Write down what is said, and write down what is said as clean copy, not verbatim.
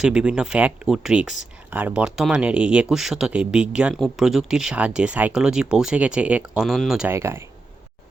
বিভিন্ন ফ্যাক্ট ও ট্রিক্স। আর বর্তমানের এই 21 শতকে বিজ্ঞান ও প্রযুক্তির সাহায্যে সাইকোলজি পৌঁছে গেছে এক অনন্য জায়গায়।